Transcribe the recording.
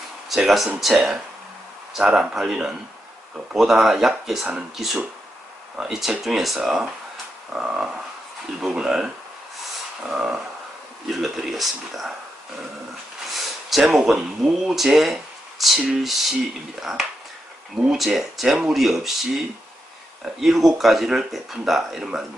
제가 쓴 책, 잘 안 팔리는 보다 얕게 사는 기술, 이 책 중에서 일부분을 읽어드리겠습니다. 제목은 무재칠시입니다. 무재, 재물이 없이 일곱 가지를 베푼다, 이런 말입니다.